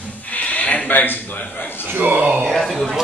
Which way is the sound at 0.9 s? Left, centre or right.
Left.